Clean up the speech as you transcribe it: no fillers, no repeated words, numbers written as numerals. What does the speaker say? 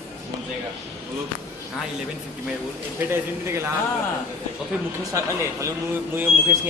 कौन जाएगा? वो लोग कहाँ 11:50 में वो एडवर्टाइजमेंट भी देखेला। हाँ, और फिर मुकेश, अरे, हॉलीवुड मूवी में मुकेश।